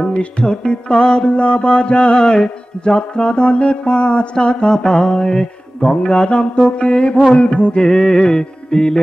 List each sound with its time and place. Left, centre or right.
0.0 s music: left
2.1 s music: centre
7.8 s music: centre